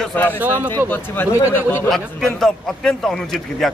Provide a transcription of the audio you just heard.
अत्यन्त अत्यन्त अनुचित।